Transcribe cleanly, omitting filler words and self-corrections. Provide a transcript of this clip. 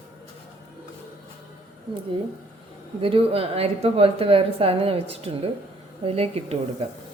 എനിക്ക് ഇതൊരു അരിപ്പ പോലത്തെ വേറൊരു സാധനം ഞാൻ വെച്ചിട്ടുണ്ട്, അതിലേക്ക് ഇട്ട് കൊടുക്കാം.